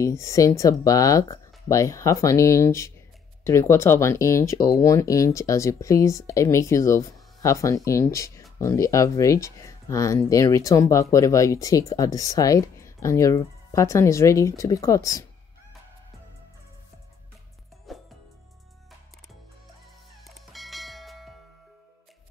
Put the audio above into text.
Center back by half an inch, 3/4 of an inch, or 1 inch as you please. I make use of half an inch on the average, and then return back whatever you take at the side, and your pattern is ready to be cut.